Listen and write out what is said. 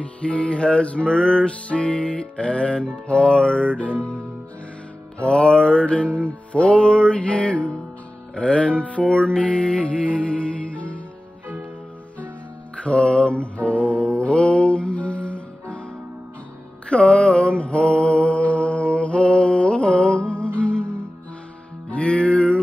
He has mercy and pardon, pardon for you and for me. Come home, come home, you.